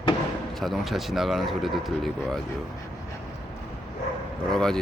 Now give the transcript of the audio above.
자동차 지나가는 소리도 들리고 아주 여러 가지.